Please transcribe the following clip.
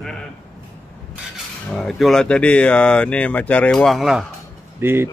Itulah tadi, ni macam rewang lah di.